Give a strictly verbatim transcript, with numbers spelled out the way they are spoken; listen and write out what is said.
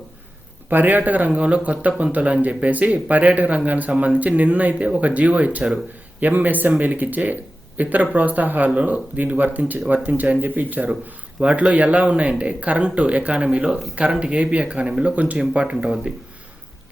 పర్యాటక రంగంలో కొత్త పుంతలు అని చెప్పేసి పర్యాటక రంగానికి సంబంధించి నిన్నైతే ఒక జీవో ఇచ్చారు. ఎంఎస్ఎంఈలకి ఇచ్చే ఇతర ప్రోత్సాహాలు దీన్ని వర్తించ వర్తించాయని చెప్పి ఇచ్చారు. వాటిలో ఎలా ఉన్నాయంటే కరెంటు ఎకానమీలో, కరెంట్ ఏపీ ఎకానమీలో కొంచెం ఇంపార్టెంట్ అవుద్ది.